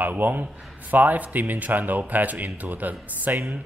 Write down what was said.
I want 5 dimming channel patched into the same